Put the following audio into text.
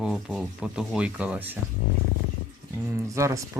потогойкалася. Зараз.